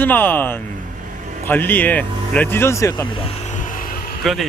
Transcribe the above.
오스만 관리의 residence였답니다. 그런데.